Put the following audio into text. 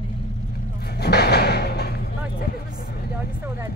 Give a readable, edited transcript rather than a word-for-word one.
(no speech)